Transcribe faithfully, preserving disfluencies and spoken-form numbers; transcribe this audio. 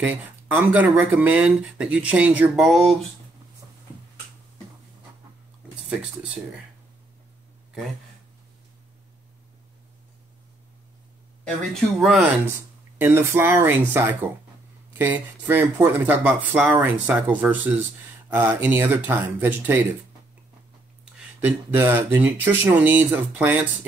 Okay, I'm gonna recommend that you change your bulbs. Let's fix this here. Okay. Every two runs in the flowering cycle. Okay, it's very important that we talk about flowering cycle versus uh, any other time, vegetative. The, the, the nutritional needs of plants.